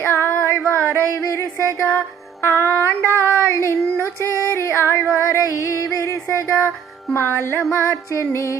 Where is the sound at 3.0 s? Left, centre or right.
Right.